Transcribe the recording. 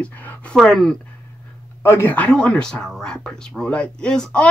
Friend, again, I don't understand rappers, bro. Like, it's